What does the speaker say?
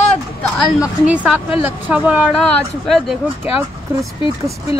दाल मखनी साथ में लच्छा पराठा आ चुका है। देखो क्या क्रिस्पी क्रिस्पी।